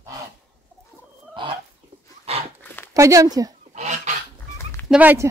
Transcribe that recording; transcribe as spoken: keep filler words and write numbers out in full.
Пойдемте. Давайте.